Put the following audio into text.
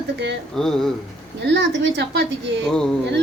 ஆ ஆ. எல்லாத்துக்குமே, சப்பாத்திக்கு. ஓ.